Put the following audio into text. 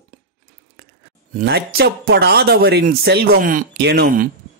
நச்சப்படாதவரின் செல்வம் எனும்.